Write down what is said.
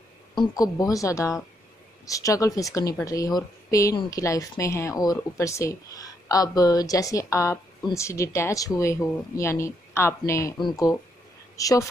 उनको बहुत ज़्यादा स्ट्रगल फेस करनी पड़ रही है और पेन उनकी लाइफ में है। और ऊपर से अब जैसे आप उनसे डिटैच हुए हो, यानी आपने उनको शो।